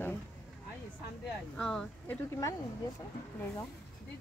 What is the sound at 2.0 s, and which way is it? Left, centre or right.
Speech, left.